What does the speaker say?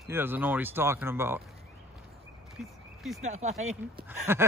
He doesn't know what he's talking about. He's not lying.